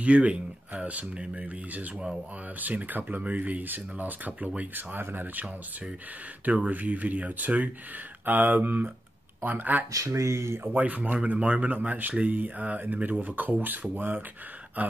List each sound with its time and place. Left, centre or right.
0.0 s speech: right
9.9 s speech: right
10.6 s speech: right